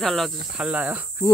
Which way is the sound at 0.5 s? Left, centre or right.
Centre.